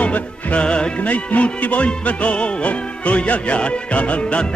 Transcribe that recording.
Żegnaj smutki, bądź wesoło, Kujawiaczka za.